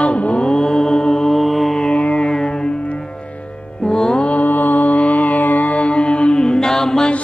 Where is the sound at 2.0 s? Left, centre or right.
Left.